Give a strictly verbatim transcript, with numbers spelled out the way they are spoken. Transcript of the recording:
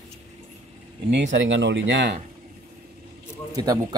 Ini saringan olinya. Kita buka.